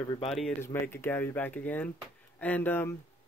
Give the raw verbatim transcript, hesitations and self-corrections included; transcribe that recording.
Everybody, it is Mega Gabby back again, and um,